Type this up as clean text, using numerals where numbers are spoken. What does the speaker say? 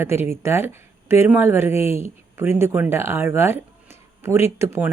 தெரிவித்தார். பெருமாள் வருகையை புரிந்து கொண்ட ஆழ்வார் பூரித்து போனார்.